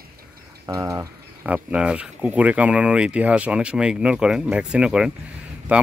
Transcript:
আপনার কুকুরে কামড়ানোর ইতিহাস অনেক সময় ইগনোর করেন, ভ্যাকসিনও করেন। তো।